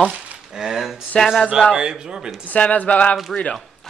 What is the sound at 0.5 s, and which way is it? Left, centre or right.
Speech, centre.